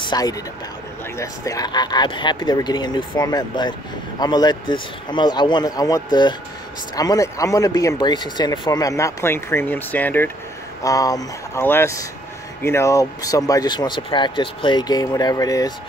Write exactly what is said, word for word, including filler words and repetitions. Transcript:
Excited about it. Like, that's the thing. I, I, I'm happy that we're getting a new format, but I'm gonna let this. I'm gonna. I want. I want the. I'm gonna. I'm gonna be embracing standard format. I'm not playing premium standard, um, unless you know somebody just wants to practice, play a game, whatever it is.